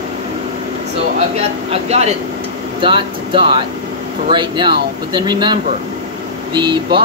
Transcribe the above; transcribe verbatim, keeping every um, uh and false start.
So I've got I've got it dot to dot for right now, but then remember, the